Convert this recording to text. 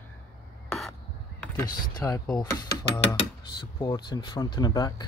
This type of supports in front and the back.